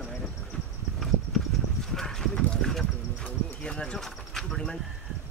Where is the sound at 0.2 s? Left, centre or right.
Centre.